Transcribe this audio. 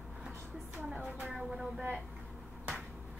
Push this one over a little bit.